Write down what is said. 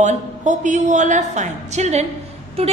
Hope you all are fine. Children, today